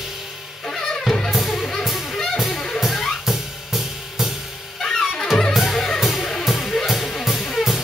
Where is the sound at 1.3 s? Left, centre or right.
Centre.